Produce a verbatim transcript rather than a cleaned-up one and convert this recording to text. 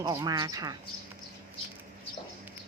ออกมาค่ะ